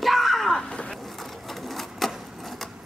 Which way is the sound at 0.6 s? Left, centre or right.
Left.